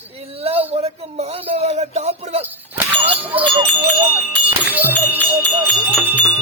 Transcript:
இல்ல உனக்கு மாமா வேலை டாப்பர் வேலை.